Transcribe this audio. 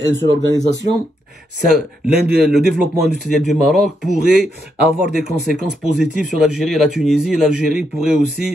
Une seule organisation, le développement industriel du Maroc pourrait avoir des conséquences positives sur l'Algérie et la Tunisie. L'Algérie pourrait aussi.